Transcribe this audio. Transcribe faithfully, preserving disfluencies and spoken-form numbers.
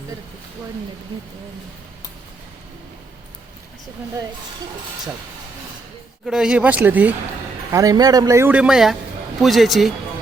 One minute घेते, one minute. अशी गुंडाळायची. चल, इकडं ही बसले ती आणि मॅडमला एवढी माया पूजेची.